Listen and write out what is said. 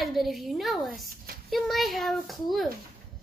But if you know us, you might have a clue.